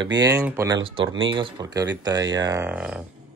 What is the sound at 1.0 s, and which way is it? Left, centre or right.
Speech, right.